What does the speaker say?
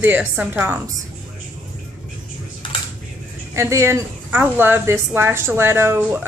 This sometimes. And then I love this Lash Stiletto.